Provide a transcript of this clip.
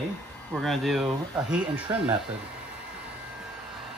We're going to do a heat and trim method.